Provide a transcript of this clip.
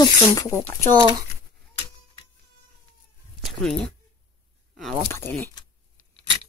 좀 보고 가죠. 잠깐만요. 아, 와파 되네.